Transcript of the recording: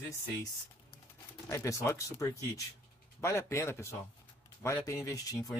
16. Aí, pessoal, olha que super kit. Vale a pena, pessoal. Vale a pena investir em fornecedor.